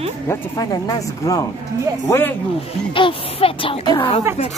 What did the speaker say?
You have to find a nice ground. Yes. Where you be. A fertile ground.